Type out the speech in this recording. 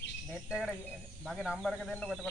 Net එකට මගේ number එක දෙන්නකෝ. එතකොට.